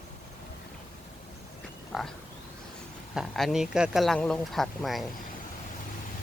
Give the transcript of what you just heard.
ค่ะอันนี้ก็กำลังลงผักใหม่